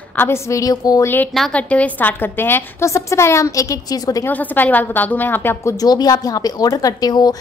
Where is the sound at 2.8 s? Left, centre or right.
Left.